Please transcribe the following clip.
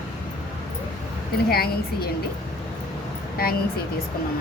దీనికి హ్యాంగింగ్స్ ఇవ్వండి, హ్యాంగింగ్స్ ఇవి తీసుకున్నాం.